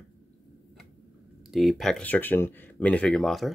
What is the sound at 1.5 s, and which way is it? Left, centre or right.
Speech, centre.